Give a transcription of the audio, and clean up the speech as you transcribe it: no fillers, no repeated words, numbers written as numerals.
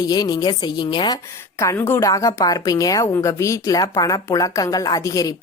நீங்க செய்யுங்க. கண்கூடாக பார்ப்பீங்க. உங்க வீட்டில் பணப்புழக்கங்கள் அதிகரிப்பு.